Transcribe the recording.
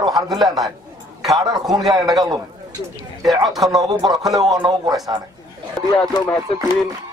Waxaan idin leenahay kaadharkuun yaanay naga lumin ee codka noogu gura, kolley waa noogu guraysaane. Aad iyo aad baa mahadsantihiin.